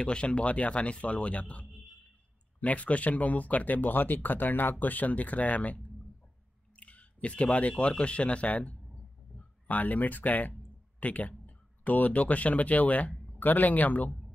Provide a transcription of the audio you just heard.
Question बहुत ही आसानी से सॉल्व हो जाता। नेक्स्ट क्वेश्चन पर मूव करते हैं। बहुत ही खतरनाक क्वेश्चन दिख रहा है हमें। इसके बाद एक और क्वेश्चन है शायद, हाँ लिमिट्स का है, ठीक है। तो दो क्वेश्चन बचे हुए हैं, कर लेंगे हम लोग।